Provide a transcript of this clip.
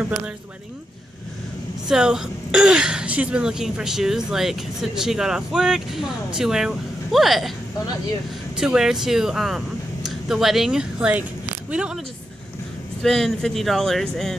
Her brother's wedding. So she's been looking for shoes like since she got off work to wear what? Oh, not you. To wear to the wedding. Like, we don't want to just spend $50 and